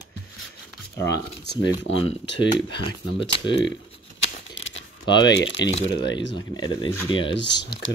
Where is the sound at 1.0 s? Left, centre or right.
Left.